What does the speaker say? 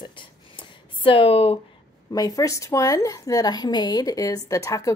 So my first one that I made is the taco.